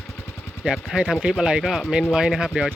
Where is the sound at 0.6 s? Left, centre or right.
Centre.